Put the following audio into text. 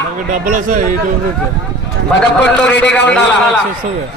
మనకి డబ్బులు వస్తాయి యూట్యూబ్ నుంచి. 11 రెడీగా ఉండాలా? వస్తుంది.